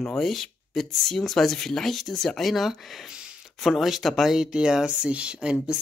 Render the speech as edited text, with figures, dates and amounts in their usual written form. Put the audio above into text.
Euch, beziehungsweise vielleicht ist ja einer von euch dabei, der sich ein bisschen